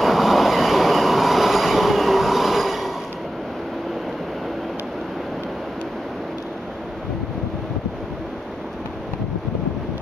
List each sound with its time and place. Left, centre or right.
0.0 s train: centre